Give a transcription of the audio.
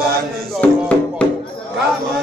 Bá ní sọ̀rọ̀ pọ̀ ká mọ́.